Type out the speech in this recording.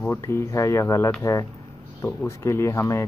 वो ठीक है या गलत है, तो उसके लिए हमें।